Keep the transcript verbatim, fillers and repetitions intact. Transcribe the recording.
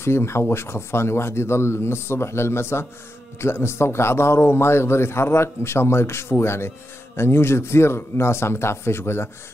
في محوش وخفاني، واحد يضل من الصبح للمساء مستلقي على ظهره وما يقدر يتحرك مشان ما يكشفوه، يعني لأن يوجد كثير ناس عم تعفش وكذا.